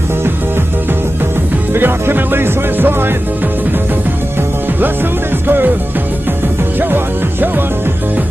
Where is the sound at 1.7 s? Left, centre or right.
Right.